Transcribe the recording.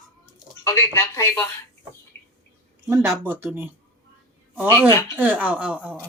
เอาเลขดับใส่บ่ มันดับบ่ตัวนี้ อ๋อ เออ เออ เอา เอา เอา เอา